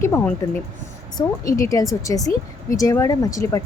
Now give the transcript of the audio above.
బాగుంటుంది. సో ఈ డీటెయిల్స్ వచ్చేసి విజయవాడ మచిలీపట్నం.